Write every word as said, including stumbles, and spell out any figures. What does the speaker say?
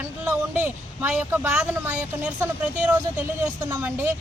గంటల్లో ఉండి మా యొక్క బాధను, మా యొక్క నిరసన ప్రతిరోజు తెలియజేస్తున్నామండి.